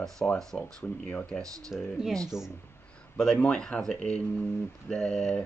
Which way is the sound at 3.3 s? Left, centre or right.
Left.